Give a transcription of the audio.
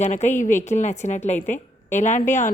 కనుక ఈ వెహికల్ నచ్చినట్లయితే ఎలాంటి